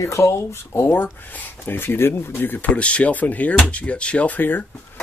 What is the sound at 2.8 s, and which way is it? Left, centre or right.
Speech, left.